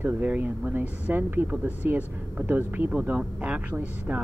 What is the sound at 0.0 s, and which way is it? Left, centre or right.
Speech, right.